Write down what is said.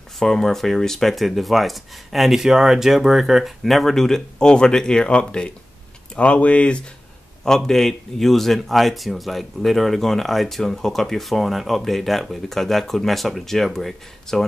firmware for your respective device. And if you are a jailbreaker, never do the over-the-air update. Always update using iTunes, like literally going to iTunes, hook up your phone and update that way, because that could mess up the jailbreak. So